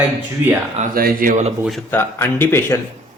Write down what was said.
जुया. आज आहे जेवायला बघू शकता अंडी स्पेशल.